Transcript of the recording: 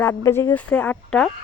রাত বেজে গেছে 8টা।